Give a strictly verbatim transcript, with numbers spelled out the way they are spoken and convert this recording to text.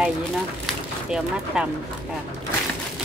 อยู่เนาะ เดี๋ยวมาตำค่ะ